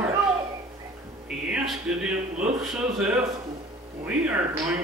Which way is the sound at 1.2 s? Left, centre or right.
Centre.